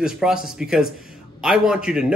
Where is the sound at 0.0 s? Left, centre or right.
Centre.